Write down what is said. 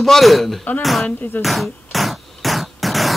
Button. Oh, never mind. He does shoot.